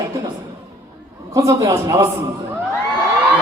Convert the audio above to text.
안 끝났어요. 콘서트가 아직 남았습니다.